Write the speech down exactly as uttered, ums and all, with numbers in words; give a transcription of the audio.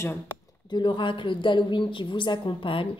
De l'oracle d'Halloween qui vous accompagne.